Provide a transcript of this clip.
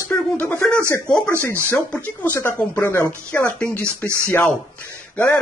Perguntando, mas Fernando, você compra essa edição? Por que que você está comprando ela? O que que ela tem de especial? Galera,